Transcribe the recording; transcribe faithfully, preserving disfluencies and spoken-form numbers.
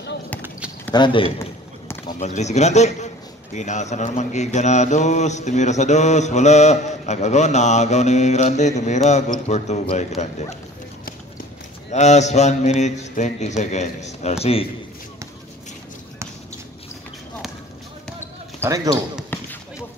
Grande. Mambandri si Grande. Pinasa na naman kay Ganados. Tumira sa dos. Wala. Nagagaw. Naagaw ni Grande. Tumira. Good for two by Grande. Last one minute, twenty seconds. Darcy. Tarengo.